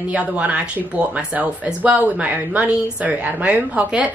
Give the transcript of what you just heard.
And the other one I actually bought myself as well with my own money, so out of my own pocket.